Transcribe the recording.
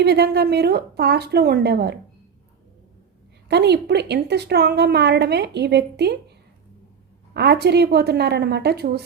ఈ విధంగా మీరు పాస్ట్లో ఉండేవారు. కానీ ఇప్పుడు ఇంత స్ట్రాంగ్గా మారడమే ఈ వ్యక్తి ఆశ్చర్యపోతున్నారనమాట చూసి.